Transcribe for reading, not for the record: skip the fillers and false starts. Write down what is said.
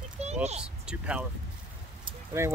Whoops, too powerful. But anyway.